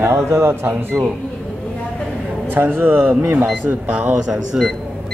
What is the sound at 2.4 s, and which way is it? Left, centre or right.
Speech, right.